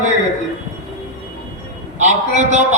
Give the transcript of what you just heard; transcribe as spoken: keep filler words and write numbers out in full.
হয়ে গেছে। আপনারা তাও।